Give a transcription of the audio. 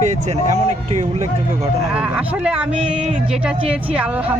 পেয়েছেন এমন একটি উল্লেখযোগ্য ঘটনা বলবেন। আসলে আমি যেটা চেয়েছি।